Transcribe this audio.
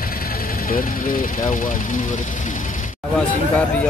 ድሬ ዳዋ ዩኒቨርሲቲ። SIM card.